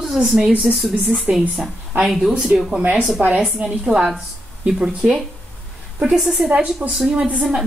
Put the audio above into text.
Os meios de subsistência. A indústria e o comércio parecem aniquilados. E por quê? Porque a sociedade possui uma